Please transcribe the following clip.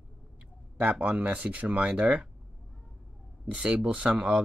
Tap on message reminder. Disable some of